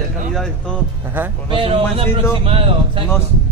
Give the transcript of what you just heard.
Calidad y todo. Ajá. Pero un aproximado, exacto. Unos